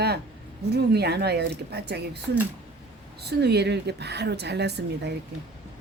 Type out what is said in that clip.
무름이 안 와요. 이렇게 바짝 순 위에를 이렇게 바로 잘랐습니다. 이렇게.